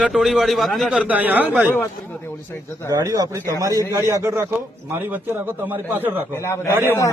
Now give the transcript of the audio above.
ટોળી વાળી વાત નહીં કરતા અહીંયા, હા ભાઈ. ગાડીઓ આપણી, તમારી એક ગાડી આગળ રાખો, મારી વચ્ચે રાખો, તમારી પાછળ રાખો ગાડીઓ.